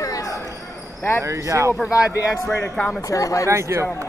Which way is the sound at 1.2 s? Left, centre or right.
Right.